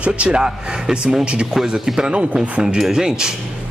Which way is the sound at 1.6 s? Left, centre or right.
Centre.